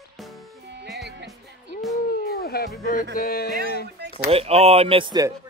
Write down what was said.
Merry Christmas. Ooh, happy birthday. Wait, oh, I missed it.